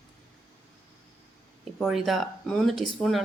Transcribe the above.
ഇപ്പോഴിതാ 3 ടീസ്പൂൺ.